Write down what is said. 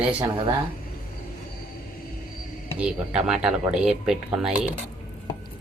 వేసాను కదా, నీకు టమాటాలు కూడా వేపి పెట్టుకున్నాయి.